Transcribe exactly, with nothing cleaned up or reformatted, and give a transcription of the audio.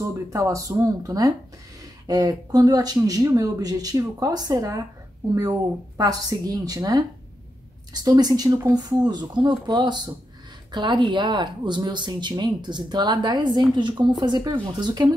Sobre tal assunto, né? É, quando eu atingir o meu objetivo, qual será o meu passo seguinte, né? Estou me sentindo confuso, como eu posso clarear os meus sentimentos? Então ela dá exemplos de como fazer perguntas, o que é muito